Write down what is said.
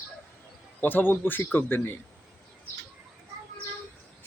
কথা বলবো শিক্ষকদের নিয়ে।